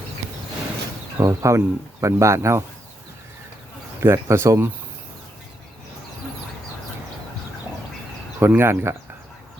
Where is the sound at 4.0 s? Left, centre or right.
Right.